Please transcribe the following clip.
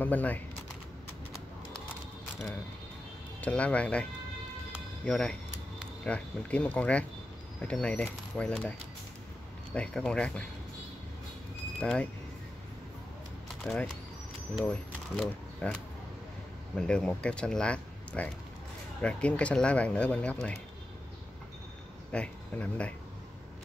Bên này xanh lá vàng đây, vô đây. Rồi mình kiếm một con rác ở trên này đây, quay lên đây. Đây có con rác này, tới tới, lùi lùi đó, mình được một cái xanh lá vàng. Rồi kiếm cái xanh lá vàng nữa bên góc này, đây nó nằm đây.